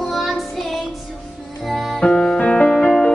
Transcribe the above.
Wanting to fly.